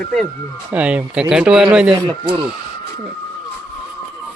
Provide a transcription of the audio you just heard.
હા, એમ કઈ ઘટવાનું જ એટલે પૂરું.